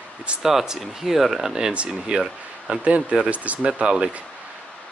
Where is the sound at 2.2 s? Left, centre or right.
Centre.